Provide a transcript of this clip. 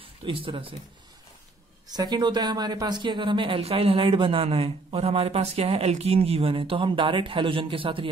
तो इस तरह से। सेकंड होता है हमारे पास कि अगर हमें एल्काइल हैलाइड बनाना है और हमारे पास क्या है, एल्कीन गिवन है, तो हम डायरेक्ट हैलोजन के साथ।